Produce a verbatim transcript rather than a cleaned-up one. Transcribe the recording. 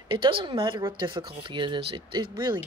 It doesn't matter what difficulty it is, it, it really